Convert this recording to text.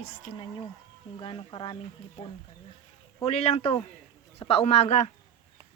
Guys, tingnan nyo kung gaano karaming hipon. Huli lang to sa paumaga.